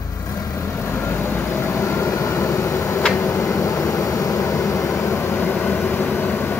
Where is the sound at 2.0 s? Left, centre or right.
Left.